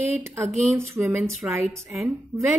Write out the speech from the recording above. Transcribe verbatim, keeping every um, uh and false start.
Against women's rights and values.